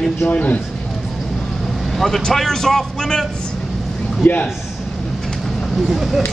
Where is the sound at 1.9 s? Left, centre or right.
Centre.